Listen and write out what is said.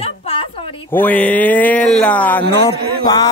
No paso ahorita. Juela, no paso.